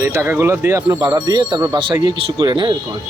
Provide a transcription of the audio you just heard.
এই টাকাগুলো দিয়ে আপনার ভাড়া দিয়ে তারপর বাসায় গিয়ে কিছু করে না এরকম।